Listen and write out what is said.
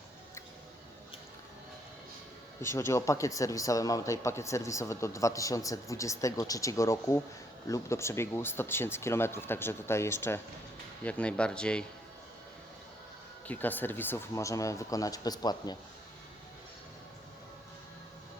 Jeśli chodzi o pakiet serwisowy, mamy tutaj pakiet serwisowy do 2023 roku lub do przebiegu 100 tysięcy kilometrów, także tutaj jeszcze jak najbardziej kilka serwisów możemy wykonać bezpłatnie.